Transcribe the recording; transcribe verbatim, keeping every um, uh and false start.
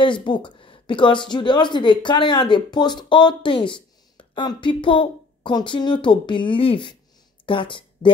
Facebook, because Judy Austin dey carry am dey post all things, and people continue to believe that they.